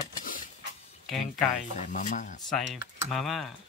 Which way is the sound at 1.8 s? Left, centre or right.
Left.